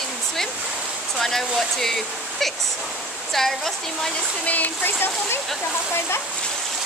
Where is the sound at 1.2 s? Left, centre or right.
Centre.